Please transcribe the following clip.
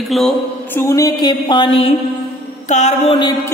लिख लो, चूने के पानी कार्बोनेट।